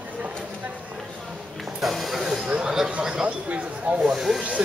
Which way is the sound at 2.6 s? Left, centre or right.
Centre.